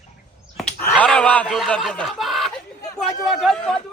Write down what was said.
અરે વાહ, જોરદાર જોરદાર. પાંચ વખત, પાંચ.